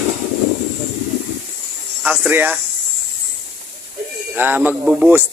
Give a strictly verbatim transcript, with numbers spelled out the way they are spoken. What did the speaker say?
Austria. Ah, magbubuhos.